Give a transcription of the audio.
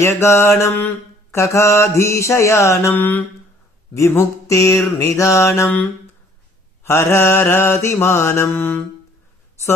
யகானம் ககாதீசயானம் விமுக்திர்நிதானம் ஹரராதிமானம்.